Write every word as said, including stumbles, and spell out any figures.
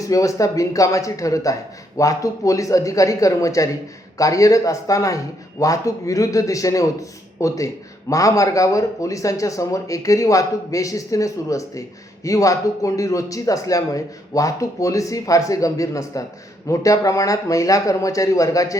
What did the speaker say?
व्यवस्था बिनकामाची ठरत आहे. वाहतूक पोलीस अधिकारी कर्मचारी कार्यरत असतानाही वाहतूक विरुद्ध दिशेने होत होते. महामार्गावर पोलिसांच्या समोर एकेरी वाहतूक बेशिस्तीने सुरू असते. ही वाहतूक कोंडी रोजचीच असल्यामुळे वाहतूक पोलीसही फारसे गंभीर नसतात. मोठ्या प्रमाणात महिला कर्मचारी वर्गाचे.